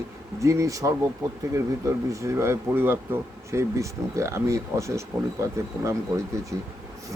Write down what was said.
যিনি সর্বপ্রত্যেকের ভিতর বিশেষভাবে পরিব্যাপ্ত, সেই বিষ্ণুকে আমি অশেষ প্রণিপাতে প্রণাম করিতেছি।